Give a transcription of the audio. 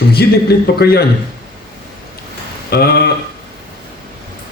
Гідний плід покаяння.